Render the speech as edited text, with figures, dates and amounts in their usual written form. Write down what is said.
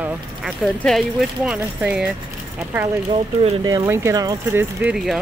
I couldn't tell you which one it's in. I'll probably go through it and then link it on to this video.